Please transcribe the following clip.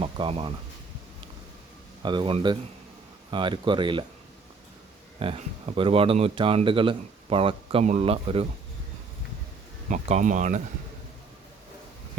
മക്കാമാണ്. അതുകൊണ്ട് ആർക്കും അറിയില്ല. അപ്പോൾ ഒരുപാട് നൂറ്റാണ്ടുകൾ പഴക്കമുള്ള ഒരു മക്കാമാണ്.